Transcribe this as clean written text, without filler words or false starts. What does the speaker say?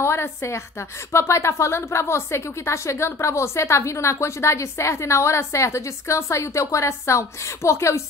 Hora certa. Papai tá falando para você que o que tá chegando para você tá vindo na quantidade certa e na hora certa. Descansa aí o teu coração, porque os